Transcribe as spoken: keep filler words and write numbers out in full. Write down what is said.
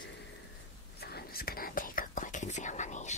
So I'm just gonna take a quick examination.